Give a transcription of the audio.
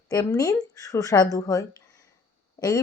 তেমনি সুস্বাদু হয়। এই।